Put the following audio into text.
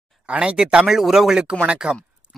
அனைத்து தமிழ் உறவுகளுக்கும் வணக்கம்.